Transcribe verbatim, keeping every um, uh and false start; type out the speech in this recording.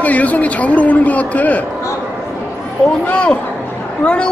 예성이 잡으러 오는 것 같아. Oh no! Run.